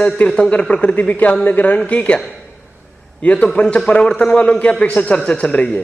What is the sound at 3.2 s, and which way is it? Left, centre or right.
A man's voice, left.